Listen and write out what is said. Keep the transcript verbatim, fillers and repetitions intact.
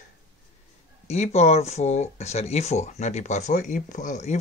E power four, sorry, E four, not E power four, E, E.